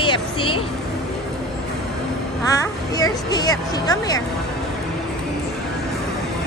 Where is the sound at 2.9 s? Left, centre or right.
Centre.